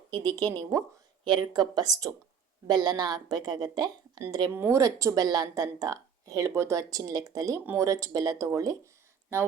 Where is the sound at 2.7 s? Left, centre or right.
Right.